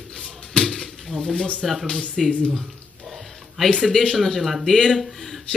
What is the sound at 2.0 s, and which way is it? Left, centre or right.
Speech, centre.